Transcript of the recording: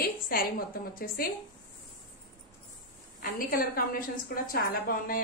శారీ మొత్తం వచ్చేసి అన్ని కలర్ కాంబినేషన్స్ కూడా చాలా బాగున్నాయి.